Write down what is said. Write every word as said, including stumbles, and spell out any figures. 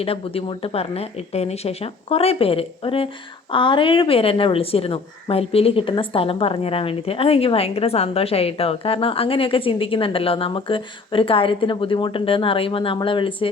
ബുദ്ധിമുട്ട് പറഞ്ഞ് ഇട്ടതിന് ശേഷം കുറേ പേര്, ഒരു ആറേഴ് പേര് എന്നെ വിളിച്ചിരുന്നു മയിൽപ്പീലി കിട്ടുന്ന സ്ഥലം പറഞ്ഞു തരാൻ വേണ്ടിയിട്ട്. അതെനിക്ക് ഭയങ്കര സന്തോഷമായി കേട്ടോ. കാരണം അങ്ങനെയൊക്കെ ചിന്തിക്കുന്നുണ്ടല്ലോ, നമുക്ക് ഒരു കാര്യത്തിന് ബുദ്ധിമുട്ടുണ്ടെന്ന് അറിയുമ്പോൾ നമ്മളെ വിളിച്ച്.